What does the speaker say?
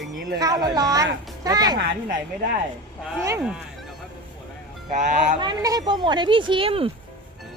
อย่างนี้เลย ข้าวร้อนๆใช่ แล้วจะหาที่ไหนไม่ได้ จริง ครับ ไม่ได้ให้โปรโมทให้พี่ชิม